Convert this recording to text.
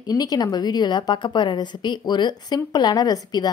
இன்றைக்கி நம்ம வீடியோவில் பார்க்க போகிற ரெசிபி ஒரு சிம்பிளான ரெசிபி தான்.